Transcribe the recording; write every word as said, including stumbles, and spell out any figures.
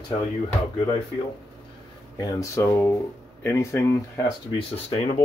Tell you how good I feel. And so anything has to be sustainable.